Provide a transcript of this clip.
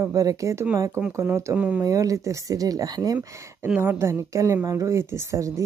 وبركاته. معاكم قناة أم ميار لتفسير الأحلام. النهاردة هنتكلم عن رؤية السردين.